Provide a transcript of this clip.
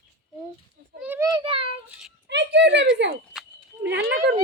এই কি ভেবে যাও, রান্না করবো।